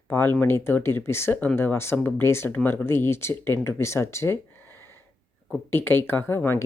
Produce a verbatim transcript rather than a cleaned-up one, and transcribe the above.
பால்மணி thirty rupees. அந்த வசம்பு bracelet மாதிரி இருக்கிறது each ten rupees ஆச்சு. குட்டி கைக்காக வாங்கி.